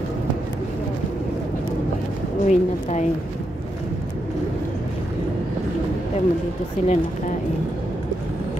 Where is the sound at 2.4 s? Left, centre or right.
Left.